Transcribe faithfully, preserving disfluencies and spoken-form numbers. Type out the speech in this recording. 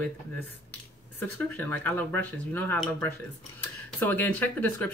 With this subscription. Like, I love brushes. You know how I love brushes. So again, check the description.